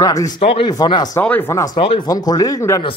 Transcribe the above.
Oder die Story von der Story von der Story vom Kollegen, der eine